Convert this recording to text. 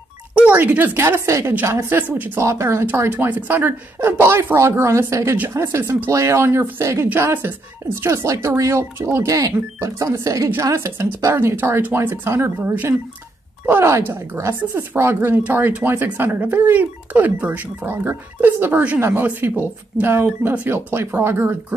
Or you could just get a Sega Genesis, which is a lot better than Atari 2600, and buy Frogger on the Sega Genesis and play it on your Sega Genesis. It's just like the real game, but it's on the Sega Genesis, and it's better than the Atari 2600 version. But I digress. This is Frogger in the Atari 2600, a very good version of Frogger. This is the version that most people know. Most people play Frogger.